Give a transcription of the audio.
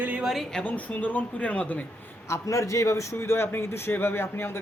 Delivery এবং Sundarban courier মাধ্যমে। আপনার যেভাবে সুবিধা হয় আপনি কিন্তু সেভাবে আপনি আমাদের।